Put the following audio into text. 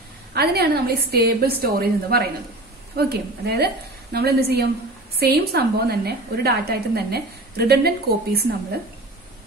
അതിനെയാണ് നമ്മൾ ഈ സ്റ്റേബിൾ സ്റ്റോറേജ് എന്ന് പറയുന്നത്. ഓക്കെ, അതായത് നമ്മൾ എന്ത് ചെയ്യും? സെയിം സംഭവം തന്നെ, ഒരു ഡാറ്റ ഐറ്റം തന്നെ റിഡൻഡന്റ് കോപ്പീസ് നമ്മൾ